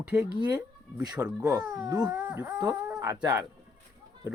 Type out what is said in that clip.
উঠে গিয়ে বিসর্গ, দুঃ যুক্ত আচার।